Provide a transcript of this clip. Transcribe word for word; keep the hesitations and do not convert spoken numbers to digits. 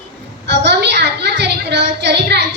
अगं, मी आत्मचरित्र चरित्रांचे.